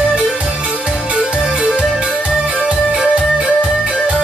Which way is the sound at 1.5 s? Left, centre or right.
Right.